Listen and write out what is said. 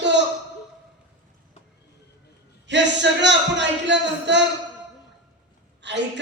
हे सगळं आपण ऐकल्यानंतर.